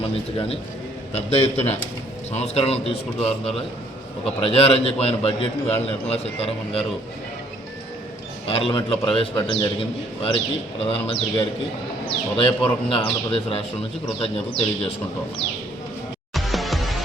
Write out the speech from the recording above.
సంబంధించి కానీ పెద్ద ఎత్తున సంస్కరణలు తీసుకుంటున్నారు. ఒక ప్రజారంజకమైన బడ్జెట్ని వాళ్ళ నిర్మలా సీతారామన్ గారు పార్లమెంట్లో ప్రవేశపెట్టడం జరిగింది. వారికి, ప్రధానమంత్రి గారికి హృదయపూర్వకంగా ఆంధ్రప్రదేశ్ రాష్ట్రం నుంచి కృతజ్ఞతలు తెలియజేసుకుంటూ ఉన్నాం.